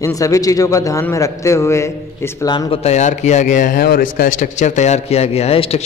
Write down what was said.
इन सभी चीज़ों का ध्यान में रखते हुए इस प्लान को तैयार किया गया है और इसका स्ट्रक्चर तैयार किया गया है।